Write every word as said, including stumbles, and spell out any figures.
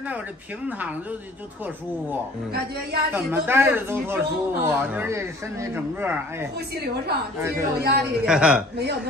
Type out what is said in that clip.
现在我这平躺就就特舒服，嗯，感觉压力怎么待着都特舒服，就是这身体整个哎，呼吸流畅，肌肉压力也没有。